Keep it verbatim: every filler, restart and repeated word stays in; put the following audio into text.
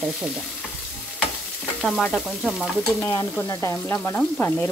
వేసేద్దాం. టమాటా కొంచెం మగ్గుతున్నాయి అనుకున్న టైంలో మనం పన్నీర్.